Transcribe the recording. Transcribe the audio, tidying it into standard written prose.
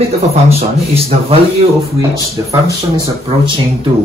Limit of a function is the value of which the function is approaching to.